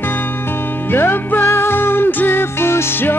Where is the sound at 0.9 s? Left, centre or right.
Left.